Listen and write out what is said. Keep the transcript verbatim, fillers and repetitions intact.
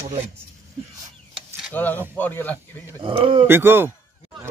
Kalau nggak dia lagi. Pinku.